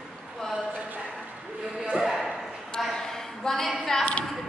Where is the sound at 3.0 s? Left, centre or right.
Centre.